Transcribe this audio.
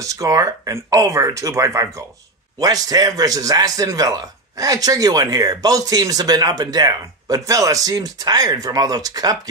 Score and over 2.5 goals. West Ham versus Aston Villa. Tricky one here. Both teams have been up and down, but Villa seems tired from all those cup